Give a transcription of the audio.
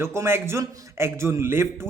এরকম একজন লেফট।